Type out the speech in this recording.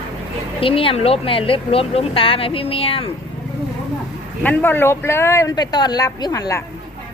พี่เมียมลบแม่เล็บลบลงตาแม่พี่เมียม มันบ่ลบเลย มันไปต้อนรับอยู่หันละ